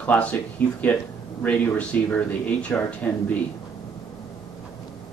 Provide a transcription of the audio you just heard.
Classic Heathkit radio receiver, the HR10B.